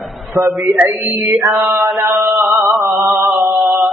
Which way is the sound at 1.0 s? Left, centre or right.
Centre.